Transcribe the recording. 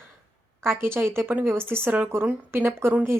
काकीच्या इथे पण व्यवस्थित सरळ करून पिनअप करून घ्यायचं.